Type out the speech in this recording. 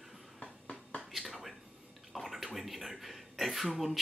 He's going to win. I want him to win, you know. Everyone.